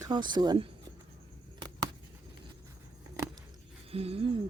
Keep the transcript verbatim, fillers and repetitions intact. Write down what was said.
เข้าสวน อืม